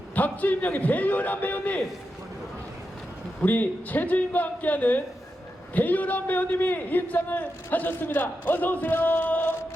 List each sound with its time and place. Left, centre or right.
0.1 s a man's voice: left
3.4 s a man's voice: left